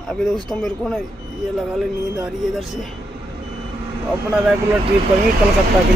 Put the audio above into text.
अभी दोस्तों मेरे को ना ये लगा ले नींद आ रही है इधर से। अपना रेगुलर ट्रिप करेंगे कलकत्ता के।